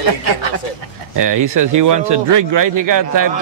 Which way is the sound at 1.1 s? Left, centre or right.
Right.